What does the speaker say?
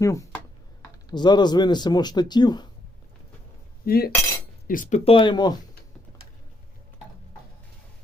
Зараз винесемо штатив і іспитаємо.